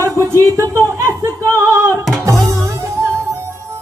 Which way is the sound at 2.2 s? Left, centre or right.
Right.